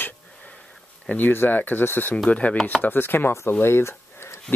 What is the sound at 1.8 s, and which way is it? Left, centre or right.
Chopping, left.